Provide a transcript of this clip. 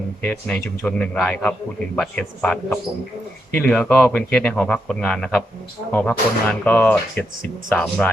เคสในชุมชน1รายครับผู้ถือบัตร S Pass ครับผมที่เหลือก็เป็นเคสในหอพักคนงานนะครับหอพักคนงานก็ 73 ราย